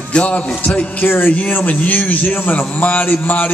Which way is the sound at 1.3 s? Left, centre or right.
Left.